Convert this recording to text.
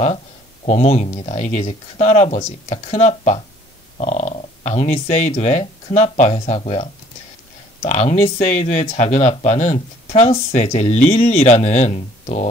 고몽입니다. 이게 이제 큰할아버지, 그러니까 큰아빠, 앙리 세이두의 큰아빠 회사고요. 또 앙리 세이두의 작은 아빠는 프랑스의 이제 릴이라는 또